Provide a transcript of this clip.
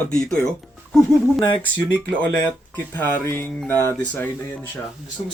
Dito eh, oh. Next, Uniqlo ulit, Keith Haring na design. Ayan siya. Gusto.